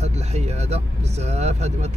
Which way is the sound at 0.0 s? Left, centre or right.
Right.